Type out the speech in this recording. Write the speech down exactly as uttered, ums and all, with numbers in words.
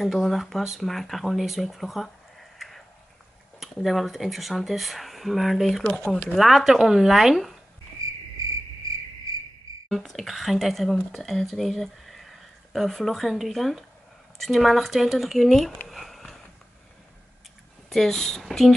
En donderdag pas, maar ik ga gewoon deze week vloggen. Ik denk dat het interessant is. Maar deze vlog komt later online. Want ik ga geen tijd hebben om te editen deze uh, vlog in het weekend. Het is nu maandag tweeëntwintig juni. Het is tien.